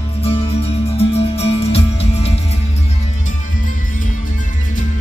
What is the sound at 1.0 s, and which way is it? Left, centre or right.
Music, centre.